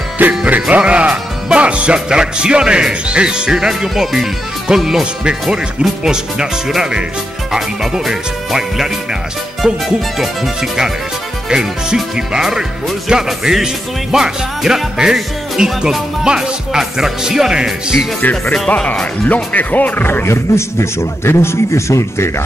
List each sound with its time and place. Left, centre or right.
0.5 s speech: right
10.1 s speech: centre
18.5 s speech: centre; by 20.2 s left
20.2 s a man's voice: left